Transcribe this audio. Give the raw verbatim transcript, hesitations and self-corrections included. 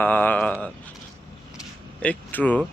একটু।